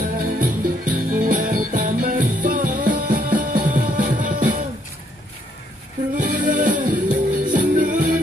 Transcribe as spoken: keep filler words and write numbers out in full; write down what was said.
แววตามันฟ้อง รู้นะ ฉันรู้.